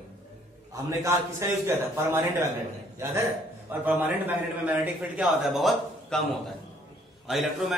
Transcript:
हमने कहा किसका यूज किया था? परमानेंट मैग्नेट में, याद है? और परमानेंट मैग्नेट में मैग्नेटिक फील्ड क्या होता है? बहुत कम होता है। और इलेक्ट्रो।